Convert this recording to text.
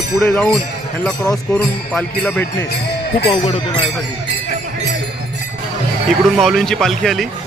पुढे जाऊन ह्यांना क्रॉस करून पालखीला भेटणे खूप अवघड होते माझ्यासाठी. इकडून माऊलींची पालखी आली.